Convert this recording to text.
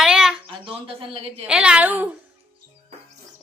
लाळ्या. आणि 2 तासांनी लगेच ए लाळू.